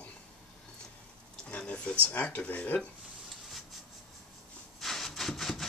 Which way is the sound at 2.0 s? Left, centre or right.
Left.